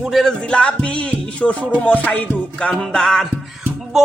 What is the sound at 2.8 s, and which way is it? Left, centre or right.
Music, centre.